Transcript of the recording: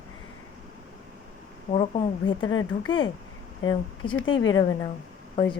ওরকম ভেতরে ঢুকে এরকম কিছুতেই বেরোবে না ওই।